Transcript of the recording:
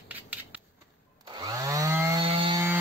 (no speech)